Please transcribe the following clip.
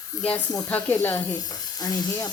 Gas मोठा केला आहे आणि हे.